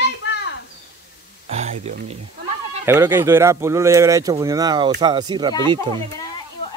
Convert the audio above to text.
Ay, Dios mío. Seguro que si tuviera Pululo ya hubiera hecho funcionar la babosada así, rapidito.